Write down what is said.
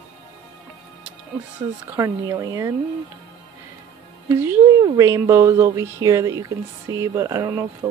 This is carnelian. There's usually rainbows over here that you can see, but I don't know if the